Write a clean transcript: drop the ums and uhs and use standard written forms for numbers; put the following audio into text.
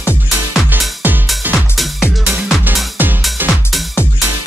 (no speech)